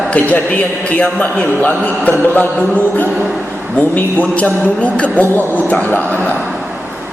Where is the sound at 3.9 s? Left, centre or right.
Left.